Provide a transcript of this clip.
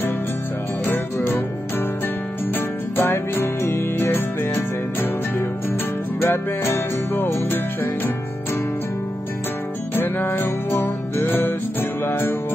And the tower grows. 5 years plans and you do, wrapping golden chains. And I wonder, still I